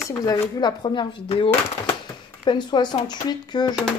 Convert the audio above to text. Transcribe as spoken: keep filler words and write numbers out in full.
Si vous avez vu la première vidéo, Pen soixante-huit que je me